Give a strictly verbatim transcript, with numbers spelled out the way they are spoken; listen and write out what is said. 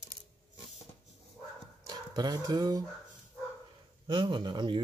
But I do, I don't know. I'm